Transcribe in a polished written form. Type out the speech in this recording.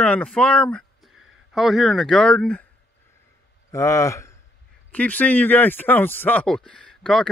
On the farm, out here in the garden. Keep seeing you guys down south.